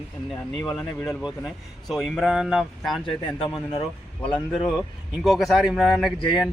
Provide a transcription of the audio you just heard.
నీ వల్లనే వీడియోలు పోతున్నాయి. సో ఇమ్రాన్ అన్న ఫ్యాన్స్ అయితే ఎంతమంది ఉన్నారో వాళ్ళందరూ ఇంకొకసారి ఇమ్రాన్ అన్నకి జై అని.